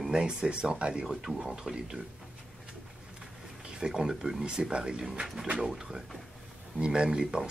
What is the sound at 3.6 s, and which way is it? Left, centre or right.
Speech, centre.